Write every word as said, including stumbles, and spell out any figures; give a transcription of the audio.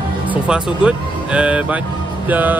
So far so good. Uh, but the